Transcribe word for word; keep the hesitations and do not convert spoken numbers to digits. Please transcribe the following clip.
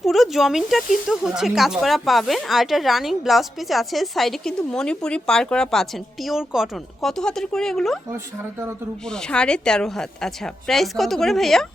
পুরো জমিনটা কিন্তু হচ্ছে কাজ করা পাবেন। আর এটা running blouse piece আছে, সাইডে কিন্তু মণিপুরি পার করা পাচ্ছেন, পিওর কটন। কত হাতের করে এগুলো? সাড়ে তেরো হাতের উপর। সাড়ে তেরো হাত। আচ্ছা, প্রাইস কত করে ভাইয়া?